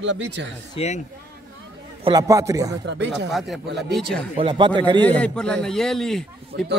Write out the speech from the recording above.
La bicha. 100. Por la patria. Por nuestra bicha. Por la patria, por la bicha. Por la patria querida. Y por la Nayeli. Y por